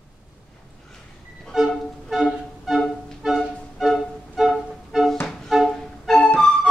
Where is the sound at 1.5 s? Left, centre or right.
Centre.